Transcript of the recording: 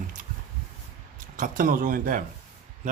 같은 어종인데.